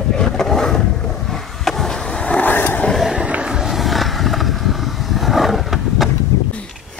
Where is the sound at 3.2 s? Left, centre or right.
Centre.